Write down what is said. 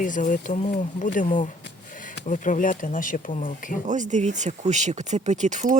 Різали, тому будемо виправляти наші помилки. Ось дивіться кущик, це Petit Flor.